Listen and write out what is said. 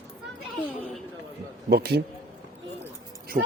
Bakayım. Çok.